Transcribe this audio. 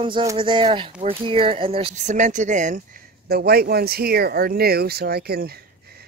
Over there were here and they're cemented in. The white ones here are new, so I can